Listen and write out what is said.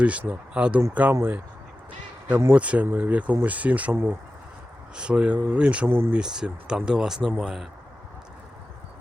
А думками, емоціями в якомусь іншому місці, там, де вас немає.